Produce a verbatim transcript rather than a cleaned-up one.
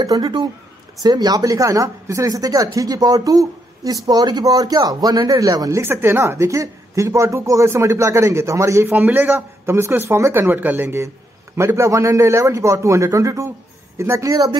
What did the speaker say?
Twenty two. Same यहाँ पे लिखा है ना, तो इसे लिख सकते हैं क्या, थ्री की पावर टू इस पावर की पावर क्या one hundred eleven लिख सकते हैं ना। देखिए थ्री की पावर टू को अगर इससे मल्टीप्लाई करेंगे तो हमारा यही फॉर्म मिलेगा, तो हम इसको इस फॉर्म में कन्वर्ट कर लेंगे। Multiply one hundred eleven की power two hundred twenty two, इतना क्लियर। अब।